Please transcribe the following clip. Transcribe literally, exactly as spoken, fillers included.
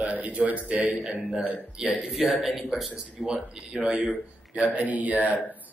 Uh, enjoy today, and uh, yeah, if you have any questions, if you want, you know, you you have any uh,